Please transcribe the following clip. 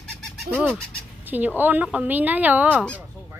Ừ, chỉ nhiều ôn nó còn mình nó rồi.